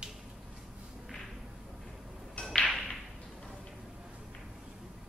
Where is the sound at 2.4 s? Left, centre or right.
Left.